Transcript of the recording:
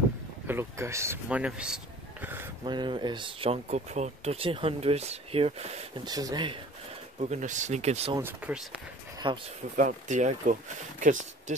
Hello guys, my name is John GoPro 1300 here, and today we're gonna sneak in someone's house without Diego, cause this.